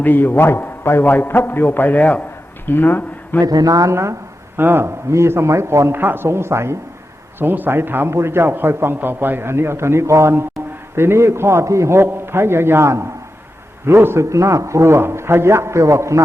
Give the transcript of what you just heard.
ดีไวไปไวพับเดียวไปแล้วนะไม่ใช่นานนะ มีสมัยก่อนพระสงสัยถามพระพุทธเจ้าคอยฟังต่อไป อันนี้เอาเท่านี้ก่อนทีนี้ข้อที่6พยายาน รู้สึกน่ากลัวพยะแปลว่าน่า